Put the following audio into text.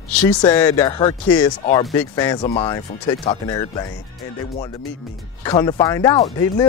She said that her kids are big fans of mine from TikTok and everything, and they wanted to meet me. Come to find out, they live